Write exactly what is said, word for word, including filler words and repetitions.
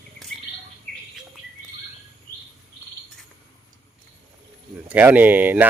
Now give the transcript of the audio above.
แถวนี้